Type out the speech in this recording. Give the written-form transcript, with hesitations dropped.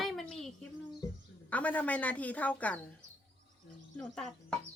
มันมีอีกคลิปนึง เอามาทำไมนาทีเท่ากัน หนูตัด